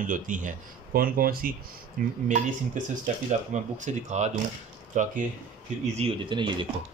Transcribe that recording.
होती हैं। कौन कौन सी? Malleus incus stapes आपको मैं बुक से दिखा दूँ ताकि फिर इजी हो जाते ना। ये देखो।